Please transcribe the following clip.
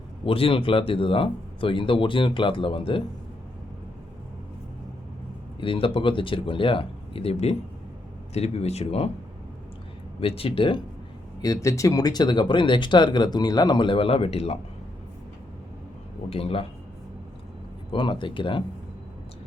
Original cloth இதுதான். So இந்த original கிளாத்தில் வந்து இது இந்த பக்கம் தைச்சிருக்கோம் இல்லையா, இது இப்படி திருப்பி வச்சுடுவோம். வச்சுட்டு இது தைச்சி முடித்ததுக்கப்புறம் இந்த எக்ஸ்ட்ரா இருக்கிற துணிலாம் நம்ம லெவலாக வெட்டிடலாம். ஓகேங்களா? இப்போது நான் தைக்கிறேன்.